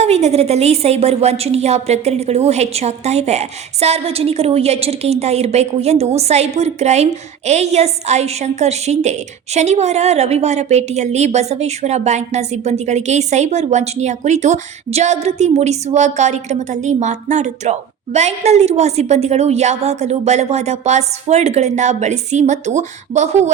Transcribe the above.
ಬೆಳಗಾವಿ ನಗರದಲ್ಲಿ ಸೈಬರ್ ವಂಚನೆಯ ಪ್ರಕರಣಗಳು ಹೆಚ್ಚಾಗ್ತಾ ಇವೆ. ಸಾರ್ವಜನಿಕರು ಎಚ್ಚರಿಕೆಯಿಂದ ಇರಬೇಕು ಎಂದು cyber crime ASI Shankar Shinde ಶನಿವಾರ ರವಿವಾರ ಪೇಟೆಯಲ್ಲಿ ಬಸವೇಶ್ವರ ಬ್ಯಾಂಕ್ನ ಸಿಬ್ಬಂದಿಗಳಿಗೆ ಸೈಬರ್ ವಂಚನೆಯ ಕುರಿತು ಜಾಗೃತಿ ಮೂಡಿಸುವ ಕಾರ್ಯಕ್ರಮದಲ್ಲಿ ಮಾತನಾಡಿದ್ರು. ಬ್ಯಾಂಕ್ನಲ್ಲಿರುವ ಸಿಬ್ಬಂದಿಗಳು ಯಾವಾಗಲೂ ಬಲವಾದ ಪಾಸ್ವರ್ಡ್ಗಳನ್ನು ಬಳಸಿ ಮತ್ತು ಬಹು.